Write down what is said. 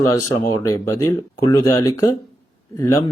அலைஹி வஸல்லம் அவருடைய பதில், குல்லு தாலிக லம்.